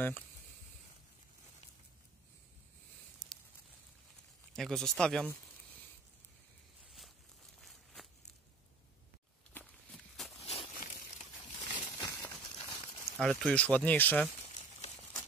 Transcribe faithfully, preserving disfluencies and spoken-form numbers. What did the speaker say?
Ja go zostawiam. Ale tu już ładniejsze.